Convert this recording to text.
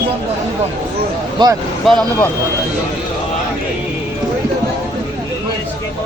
বল বল, আপনি বল।